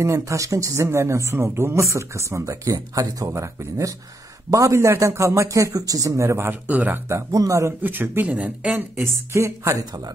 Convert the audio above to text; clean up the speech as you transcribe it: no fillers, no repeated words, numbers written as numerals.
Taşkın çizimlerinin sunulduğu Mısır kısmındaki harita olarak bilinir. Babillerden kalma Kerkük çizimleri var Irak'ta. Bunların üçü bilinen en eski haritalar.